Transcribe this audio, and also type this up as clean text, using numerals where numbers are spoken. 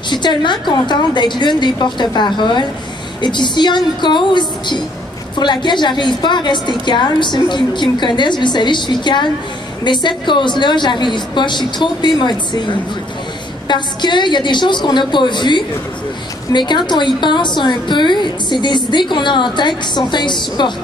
Je suis tellement contente d'être l'une des porte-paroles. Et puis s'il y a une cause pour laquelle j'arrive pas à rester calme, ceux qui me connaissent, vous savez, je suis calme, mais cette cause-là, j'arrive pas, je suis trop émotive. Parce qu'il y a des choses qu'on n'a pas vues, mais quand on y pense un peu, c'est des idées qu'on a en tête qui sont insupportables.